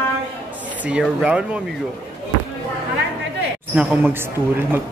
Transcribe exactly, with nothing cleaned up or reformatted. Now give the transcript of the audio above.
See you around, mga amigo. Na ako mag-stool, mag